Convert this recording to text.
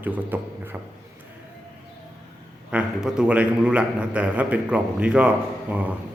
จูกระจกนะครับ อ่ะหรือประตูอะไรก็ไม่รู้ละนะแต่ถ้าเป็นกรอบแบบนี้ก็